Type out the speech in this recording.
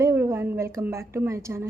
Everyone, welcome back to my channel.